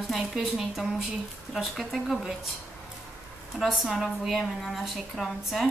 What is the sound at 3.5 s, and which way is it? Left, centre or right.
A woman's voice, centre.